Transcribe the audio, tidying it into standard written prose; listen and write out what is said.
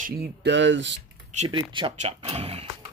She does chippity chop chop.